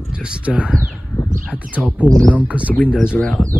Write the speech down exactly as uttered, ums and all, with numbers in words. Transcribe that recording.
Just uh, had the tarpaulin on because the windows are out at the